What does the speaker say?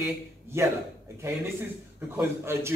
Yellow, okay, and this is because